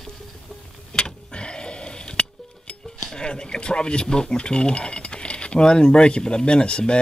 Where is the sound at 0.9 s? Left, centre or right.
Left.